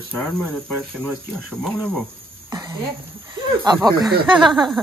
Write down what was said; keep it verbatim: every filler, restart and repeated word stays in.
Mas parece que é nós que acha bom, né, vó? É. A vó.